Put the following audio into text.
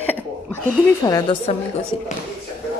Ma che devi fare addosso a me così?